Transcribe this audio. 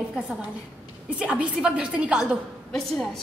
का सवाल है, इसे अभी इसी वक्त घर से निकाल दो।